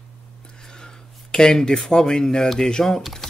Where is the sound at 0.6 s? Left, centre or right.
Centre.